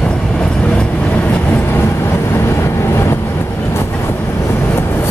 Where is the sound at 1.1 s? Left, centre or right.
Left.